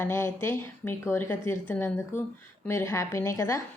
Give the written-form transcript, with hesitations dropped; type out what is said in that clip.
అయితే మీ కోరిక తీరుతున్నందుకు మీరు హ్యాపీనే కదా?